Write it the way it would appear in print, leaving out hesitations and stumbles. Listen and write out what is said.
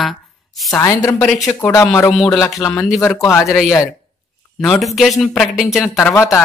సాయంత్రం పరీక్ష కూడా మరో 3 లక్షల మంది వరకు హాజరయ్యారు. నోటిఫికేషన్ ప్రకటించిన తర్వాత.